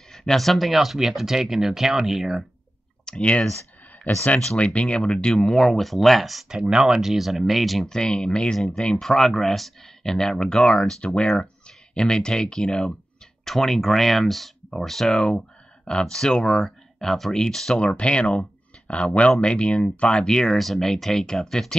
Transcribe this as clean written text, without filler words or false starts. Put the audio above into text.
Now, something else we have to take into account here is essentially being able to do more with less. Technology is an amazing thing, progress in that regards, to where it may take, 20 grams or so of silver for each solar panel. Well, maybe in 5 years it may take 15.